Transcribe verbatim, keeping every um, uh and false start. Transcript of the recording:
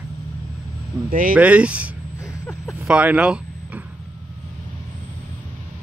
Base. Base. Final.